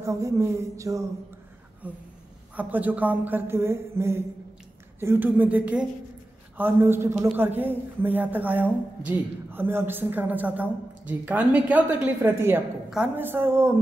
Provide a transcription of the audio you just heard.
कि मैं जो आपका जो काम करते हुए मैं यूट्यूब में देख के और मैं उस पर फॉलो करके मैं यहाँ तक आया हूँ। जी। और मैं ऑपरेशन कराना चाहता हूँ। जी, कान में क्या तकलीफ रहती है आपको? कान में सर वो।